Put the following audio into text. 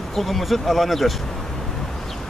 Okulumuzun alanıdır.